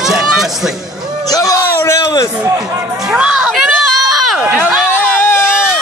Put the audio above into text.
Jack Presley. Come on, Elvis! Come on! Get up! Elvis!